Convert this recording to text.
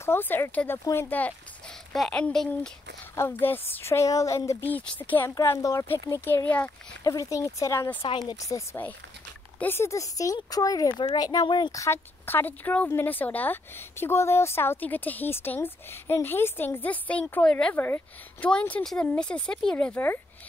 Closer to the point that the ending of this trail and the beach, the campground, lower picnic area, everything is said on the sign that's this way. This is the St. Croix River. Right now we're in Cottage Grove, Minnesota. If you go a little south, you get to Hastings. And in Hastings, this St. Croix River joins into the Mississippi River.